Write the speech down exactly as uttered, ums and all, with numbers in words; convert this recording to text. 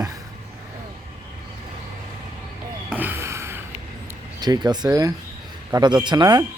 ঠিক আছে, কাটা যাচ্ছে না।